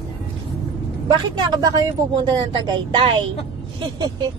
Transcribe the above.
Bakit nga ba kami pupunta ng Tagaytay?